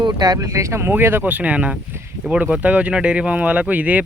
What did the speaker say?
ట్యాబ్లెట్లు వేసినా మూగేదకు వస్తున్నాయి అన్న. ఇప్పుడు కొత్తగా వచ్చిన డైరీ ఫామ్ వాళ్ళకు ఇదే.